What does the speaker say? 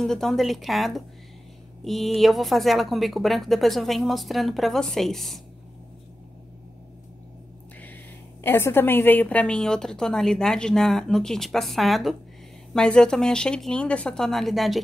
Tão delicado. E eu vou fazer ela com bico branco, depois eu venho mostrando pra vocês. Essa também veio pra mim em outra tonalidade no kit passado, mas eu também achei linda essa tonalidade.